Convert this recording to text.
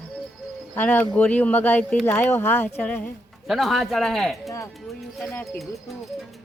અને ગોળીઓ મગાવી તી લાયો. હા, ચડે હે. તનો હા ચડે હે. ગોળીઓ તને કીધું તું.